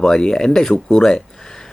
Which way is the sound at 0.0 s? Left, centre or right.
Centre.